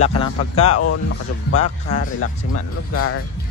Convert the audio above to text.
Ka lang pagkaon, makasugba ka, relaxing man ang lugar.